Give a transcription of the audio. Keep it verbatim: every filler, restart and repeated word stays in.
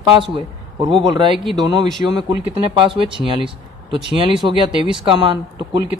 पास हुए। और वो बोल रहा है कि दोनों विषयों में कुल कितने पास हुए, छियालीस। तो छियालीस हो गया तेईस का मान, तो कुल कितने।